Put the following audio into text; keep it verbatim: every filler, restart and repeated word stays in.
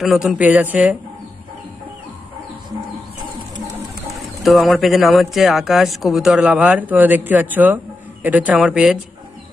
নতুন পেজ আছে। তো আমার পেজের নাম হচ্ছে আকাশ কবুতর লাভার, তোমরা দেখতে পাচ্ছ এটা হচ্ছে আমার পেজ।